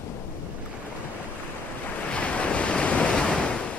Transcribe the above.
(no speech)